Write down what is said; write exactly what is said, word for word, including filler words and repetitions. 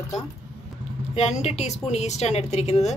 രണ്ട് ടീസ്പൂൺ ഈസ്റ്റാണ് എടുത്തിരിക്കുന്നത്.